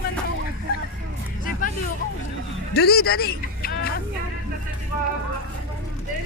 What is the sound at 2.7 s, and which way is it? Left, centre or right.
Music, left.